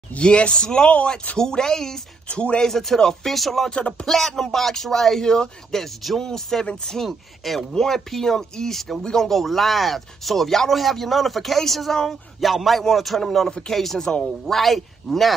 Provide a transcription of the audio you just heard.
Yes, Lord, 2 days. 2 days until the official launch of the Platinum Box right here. That's June 17th at 1 p.m. Eastern. We gonna go live. So if y'all don't have your notifications on, y'all might want to turn them notifications on right now.